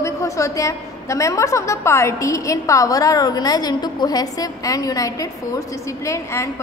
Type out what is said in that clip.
भी खुश होते हैं। The members of the party in power are organized into cohesive and united force, discipline and।